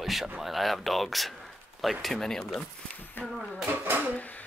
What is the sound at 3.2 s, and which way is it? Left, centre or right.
Speech, left.